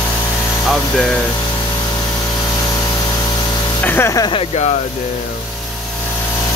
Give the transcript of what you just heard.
I'm dead. God damn.